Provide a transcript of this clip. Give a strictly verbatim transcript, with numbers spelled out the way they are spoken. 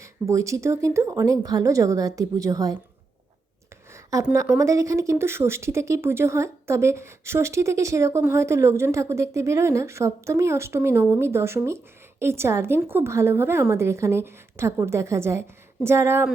বৈচিতেও কিন্তু অনেক ভালো জগদ্ধাত্রী পুজো হয়। আপনা আমাদের এখানে কিন্তু ষষ্ঠী থেকেই পুজো হয়, তবে ষষ্ঠী থেকে সেরকম হয়তো লোকজন ঠাকুর দেখতে বেরোয় না। সপ্তমী, অষ্টমী, নবমী, দশমী এই চার দিন খুব ভালোভাবে আমাদের এখানে ঠাকুর দেখা যায়। যারা।